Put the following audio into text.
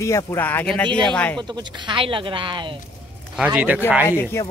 है पूरा आगे नदी है भाई। हमको तो कुछ खाई लग रहा है। हाँ जी, तो खाई है। देखिए।